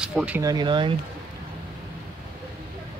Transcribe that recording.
$14.99.